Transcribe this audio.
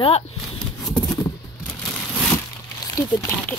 Up. Stupid packet.